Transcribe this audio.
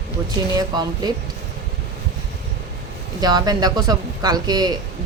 গুছিয়ে নিয়ে কমপ্লিট। জামা প্যান্ট দেখো সব কালকে।